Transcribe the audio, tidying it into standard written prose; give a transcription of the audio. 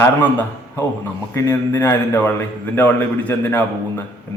കാരണം എന്താ? ഓ, നമുക്കിനി എന്തിനാ ഇതിന്റെ വള്ളി പിടിച്ചെന്തിനാ പോകുന്നത്?